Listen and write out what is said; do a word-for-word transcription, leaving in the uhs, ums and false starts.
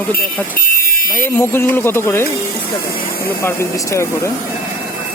একটু দেখাচ্ছি। ভাই, এই মুখোশগুলো কত করে? এগুলো পার পিস বিশ টাকা করে।